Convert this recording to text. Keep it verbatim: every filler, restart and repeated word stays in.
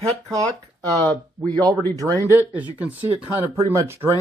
Petcock, uh, we already drained it. As you can see, it kind of pretty much drained.